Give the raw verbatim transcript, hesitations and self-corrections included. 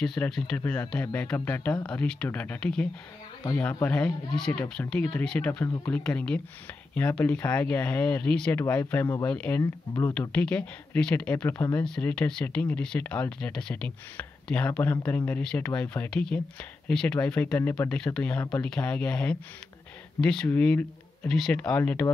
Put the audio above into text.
इस तरह से इंटरफेस आता है, बैकअप डाटा और रिस्टोर डाटा, ठीक है। और यहाँ पर है रीसेट ऑप्शन, ठीक है। तो रीसेट ऑप्शन को क्लिक करेंगे। यहाँ पर लिखाया गया है reset WiFi mobile and Bluetooth, ठीक है। Reset app performance, reset setting, reset all data setting. तो यहाँ पर हम करेंगे रीसेट वाईफाई, ठीक है। रीसेट वाईफाई करने पर देख सकते हो यहाँ पर लिखाया गया है this will reset all network.